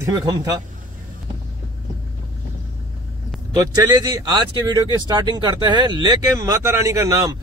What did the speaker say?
में कम था। तो चलिए जी आज के वीडियो की स्टार्टिंग करते हैं लेके माता रानी का नाम।